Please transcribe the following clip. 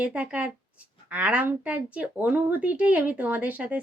থাকার আরামটার যে অনুভূতিটাই আমি তোমাদের সাথে।